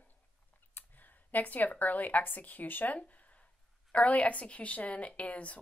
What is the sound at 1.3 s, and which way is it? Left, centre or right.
A woman's voice, left.